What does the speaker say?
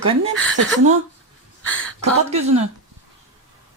Annem saçına. Kapat gözünü.